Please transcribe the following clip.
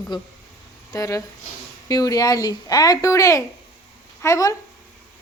तर पिवडी आली. आय पिवडे, हाय बोल.